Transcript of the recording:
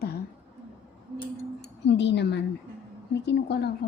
Pa? Hindi naman. May kinukuha lang ako.